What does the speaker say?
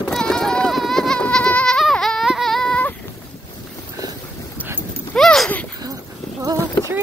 Oh,